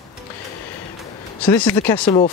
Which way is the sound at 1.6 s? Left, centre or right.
Centre.